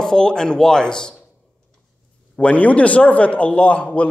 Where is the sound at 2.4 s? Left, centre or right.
Left.